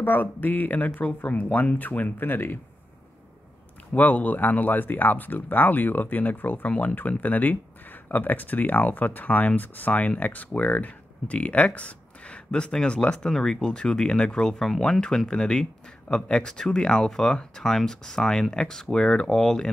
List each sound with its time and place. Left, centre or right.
0.0 s speech: left
3.9 s speech: left; by 19.7 s centre